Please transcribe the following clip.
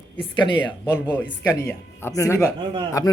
Scania, Volvo Scania. আপনার silver. আপনার।